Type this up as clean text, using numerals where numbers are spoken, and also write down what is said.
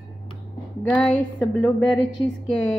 Guys, sa blueberry cheesecake.